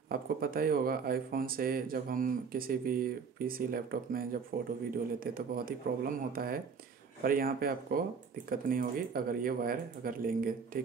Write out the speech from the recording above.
आपको पता ही होगा आईफोन से जब हम किसी भी पीसी लैपटॉप में जब फ़ोटो वीडियो लेते हैं तो बहुत ही प्रॉब्लम होता है, पर यहाँ पे आपको दिक्कत नहीं होगी अगर ये वायर अगर लेंगे, ठीक।